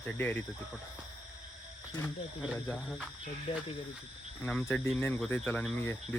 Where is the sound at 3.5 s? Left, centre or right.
Centre.